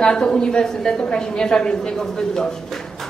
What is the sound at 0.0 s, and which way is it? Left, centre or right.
A woman's voice, left.